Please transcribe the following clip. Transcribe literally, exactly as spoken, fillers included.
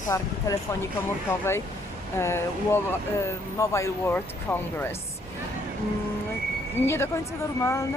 Targi telefonii komórkowej e, Wo- e, Mobile World Congress. Mm, Nie do końca normalne.